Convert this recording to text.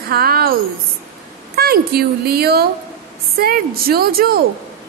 House. Thank you, Leo, said Jojo.